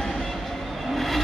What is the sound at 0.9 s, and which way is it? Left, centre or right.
Vehicle, centre.